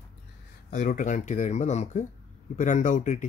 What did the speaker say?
അതിലോട്ട് കണക്ട് ചെയ്ത് കഴിയുമ്പോൾ നമുക്ക് ഇപ്പോൾ രണ്ട് ഔട്ട് കിട്ടി.